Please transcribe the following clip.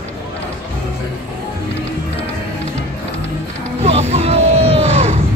Buffalo!